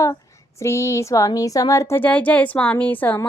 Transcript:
Shri Swami Samarth Jai Jai Swami Samarth.